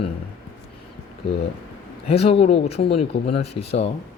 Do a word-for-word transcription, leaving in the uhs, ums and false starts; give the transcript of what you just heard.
그 해석으로 충분히 구분할 수 있어.